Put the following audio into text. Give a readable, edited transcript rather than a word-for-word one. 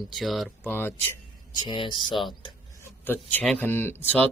4 5 6 7, तो 6 7।